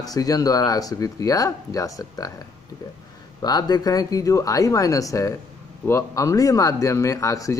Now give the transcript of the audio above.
Oxygen द्वारा ऑक्सीकृत किया जा सकता है। ठीक है, तो आप देख रहे हैं कि जो आई माइनस है वह अम्लीय माध्यम में ऑक्सीजन।